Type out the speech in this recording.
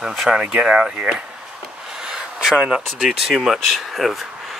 I'm trying to get out here. Try not to do too much of